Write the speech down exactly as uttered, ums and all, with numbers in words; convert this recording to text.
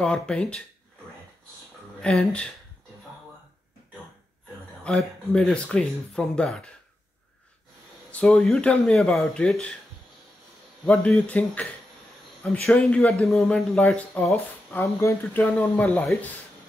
Car paint, and I made a screen from that. So you tell me about it. What do you think? I'm showing you at the moment lights off. I'm going to turn on my lights.